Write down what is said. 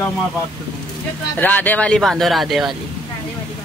राधे वाली बांधो, राधे वाली।